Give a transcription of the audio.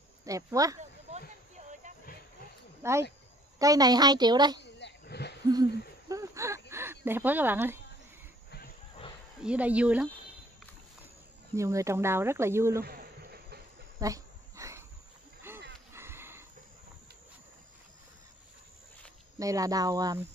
Đẹp quá. Đây, cây này 2 triệu đây. Đẹp quá các bạn ơi. Dưới đây vui lắm. Nhiều người trồng đào rất là vui luôn. Đây. Đây là đào.